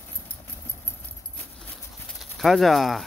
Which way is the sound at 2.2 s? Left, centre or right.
Centre.